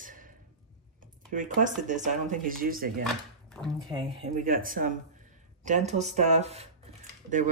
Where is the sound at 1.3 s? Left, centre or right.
Right.